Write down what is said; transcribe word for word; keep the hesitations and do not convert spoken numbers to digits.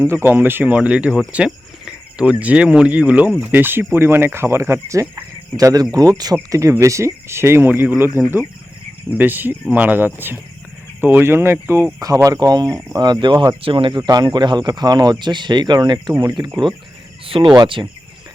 কিন্তু কম বেশি মর্টালিটি হচ্ছে। তো যে মুরগিগুলো বেশি পরিমাণে খাবার খাচ্ছে, যাদের গ্রোথ সবথেকে বেশি, সেই মুরগিগুলো কিন্তু বেশি মারা যাচ্ছে। তো ওই জন্য একটু খাবার কম দেওয়া হচ্ছে, মানে একটু টান করে হালকা খাওয়ানো হচ্ছে, সেই কারণে একটু মুরগির গ্রোথ স্লো আছে।